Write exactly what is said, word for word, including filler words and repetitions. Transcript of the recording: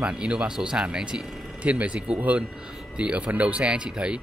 Bản Innova số sàn này anh chị thiên về dịch vụ hơn. Thì ở phần đầu xe anh chị thấy.